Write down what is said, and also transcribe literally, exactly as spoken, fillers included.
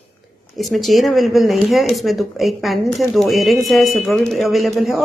इसमें chain available नहीं है। इसमें दो, एक पेंडेंट है, दो इयरिंग्स है, सिल्वर भी अवेलेबल है।